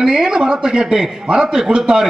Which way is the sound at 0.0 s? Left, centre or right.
Right.